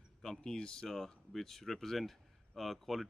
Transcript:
Companies which represent quality.